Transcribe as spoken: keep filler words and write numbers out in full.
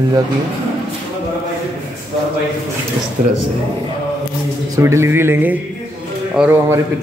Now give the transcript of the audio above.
मिल जाती है इस तरह से। सभी डिलीवरी लेंगे और वो हमारे।